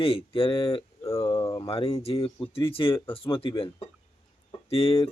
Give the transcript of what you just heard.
ત્યારે મારી જે પુત્રી છે હસમતીબેન, તે.